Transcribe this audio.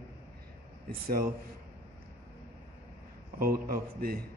itself out of the